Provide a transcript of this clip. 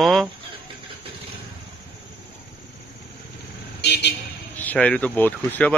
शायरी तो बहुत खुश है।